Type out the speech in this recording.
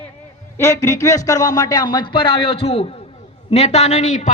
એક રિક્વેસ્ટ કરવા માટે આ મંચ પર આવ્યો છું. નેતાની.